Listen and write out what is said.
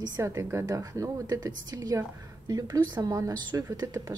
80-х годах. Но вот этот стиль я люблю, сама ношу. И вот это,